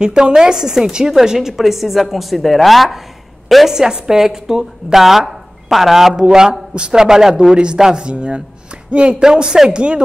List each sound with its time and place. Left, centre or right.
0.0 s a woman's voice: centre
3.7 s a woman's voice: centre